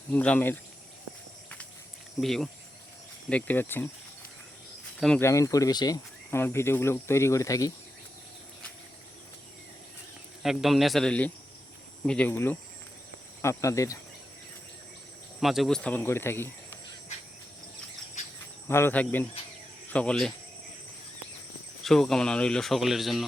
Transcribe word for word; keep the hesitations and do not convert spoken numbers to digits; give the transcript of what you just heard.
গ্রামের ভিউ দেখতে পাচ্ছেন। তো আমি গ্রামীণ পরিবেশে আমার ভিডিওগুলো তৈরি করে থাকি, একদম ন্যাচারালি ভিডিওগুলো আপনাদের মাঝে উপস্থাপন করে থাকি। ভালো থাকবেন সকলে, শুভকামনা রইল সকলের জন্য।